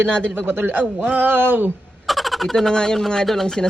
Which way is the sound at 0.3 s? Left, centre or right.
Right.